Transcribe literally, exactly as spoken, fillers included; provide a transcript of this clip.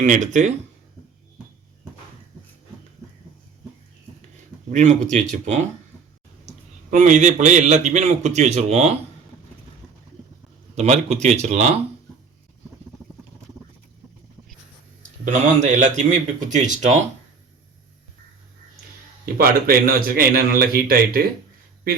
எடுத்து இப்படி நம்ம குத்தி வச்சுப்போம். நம்ம இதே போல் எல்லாத்தையுமே நம்ம குத்தி வச்சுருவோம். இந்த மாதிரி குத்தி வச்சிடலாம். இப்போ நம்ம அந்த எல்லாத்தையுமே இப்படி குத்தி வச்சிட்டோம். இப்போ அடுப்பில் எண்ணெய் வச்சுருக்கேன். எண்ணெய் நல்லா ஹீட் ஆகிட்டு.